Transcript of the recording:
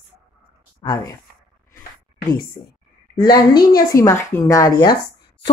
A ver, dice, las líneas imaginarias